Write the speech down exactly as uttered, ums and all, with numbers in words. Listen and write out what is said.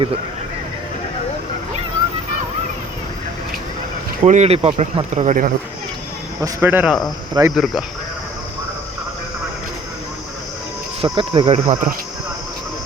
ಇದು. ಕೂಳಿಗಡಿ ಆಪ್ರೇಟ್ ಮಾಡ್ತಾರೋ ಗಾಡಿ ನೋಡಿ, ಹೊಸಪೇಟೆ ರಾ ರಾಯದುರ್ಗ. ಸಖತ್ತಿದೆ ಗಾಡಿ ಮಾತ್ರ.